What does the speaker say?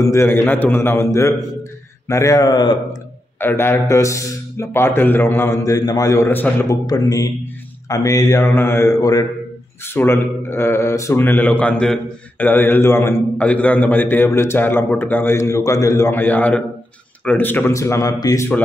வந்து எனக்கு என்ன தோணுதுன்னா வந்து நிறையா டேரக்டர்ஸ் இல்லை பாட்டு எழுதுகிறவங்களாம் வந்து இந்த மாதிரி ஒரு ரெசார்ட்டில் புக் பண்ணி அமைதியான ஒரு சூழ்நிலையில் உட்காந்து ஏதாவது எழுதுவாங்க. அதுக்கு தான் இந்த மாதிரி டேபிள் சேர்லாம் போட்டிருக்காங்க. இங்கே உட்காந்து எழுதுவாங்க, யார் ஒரு டிஸ்டர்பன்ஸ் இல்லாமல் பீஸ்ஃபுல்லாக.